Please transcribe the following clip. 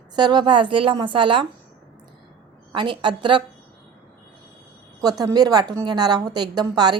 सर्व भाजलेला मसाला आणि अद्रक कोथिंबीर वाटून घेणार आहोत एकदम बारीक.